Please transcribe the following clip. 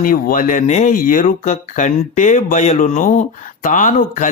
వలెనే ఎరుక కంటే బయలును తాను.